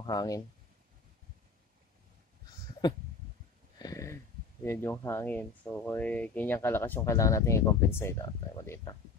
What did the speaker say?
Hangin. Yan yung hangin. So, ganyan kalakas yung kailangan natin i-compensate. Tayo dito.